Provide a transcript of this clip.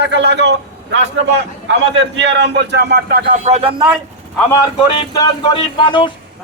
টাকা লাগো। রাষ্ট্র আমাদের জিয়াউর রহমান বলছে আমার টাকা প্রয়োজন নাই, আমার গরিব দেশ, গরিব মানুষ।